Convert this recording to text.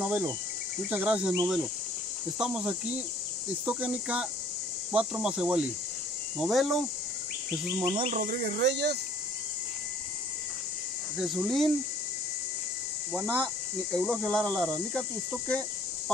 Novelo. Muchas gracias, Novelo. Estamos aquí, tiitztoque nica cuatro masehuali. Novelo, Jesús Manuel Rodríguez Reyes, Jesulín huan na ni Eulogio Lara Lara. Nica tiitztoque.